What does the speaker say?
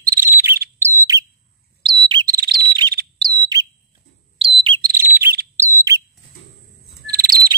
(no speech)